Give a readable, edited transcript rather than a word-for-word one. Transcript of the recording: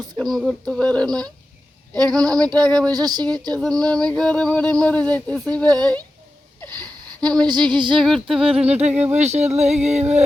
কাজকর্ম করতে পারে না। এখন আমি টাকা পয়সা চিকিৎসার জন্য আমি ঘরে বাড়ি মরে যাইতেছি ভাই। আমি চিকিৎসা করতে পারি না টাকা পয়সা লাগে ভাই।